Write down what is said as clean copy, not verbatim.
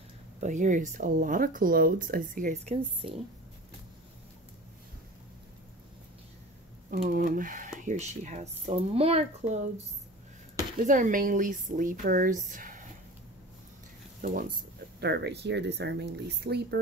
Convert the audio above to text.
But here is a lot of clothes, as you guys can see. Here she has some more clothes. These are mainly sleepers. The ones that are right here, these are mainly sleepers.